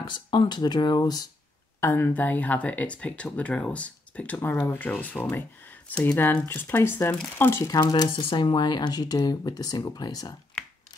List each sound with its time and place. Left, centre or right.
0.0 s speech: left
1.8 s speech: left
7.6 s speech: left
8.2 s speech: left